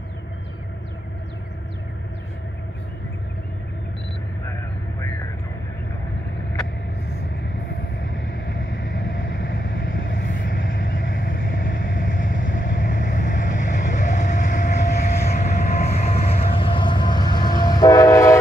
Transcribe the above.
Loud, clear, and on your storm.